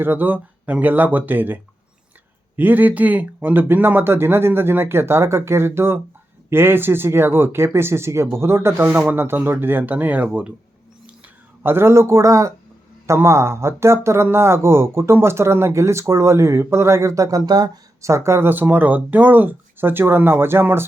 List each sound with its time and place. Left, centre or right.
0.0 s speech: right
2.6 s speech: right
8.9 s speech: right
11.6 s speech: right
18.0 s speech: right